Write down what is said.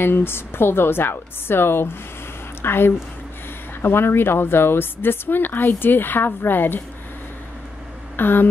pull those out. So I want to read all those. This one I did have read.